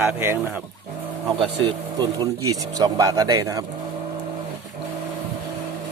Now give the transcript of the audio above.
าแพงนะครับ เราก็ซื้อต้นทุน22 บาทก็ได้นะครับ